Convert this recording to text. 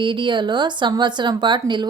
వీడియోలో సంవత్సరం పాటు నిల్వ.